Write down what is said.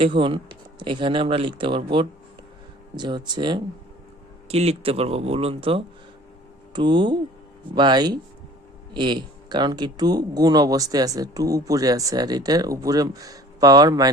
দেখুন, এখানে আমরা লিখতে পারবো যে হচ্ছে কি লিখতে পারবো বলুন তো? 2 বাই এ, কারণ কি 2 গুণ অবস্থায় আছে, 2 উপরে আছে, আর এটার উপরে পাওয়ার।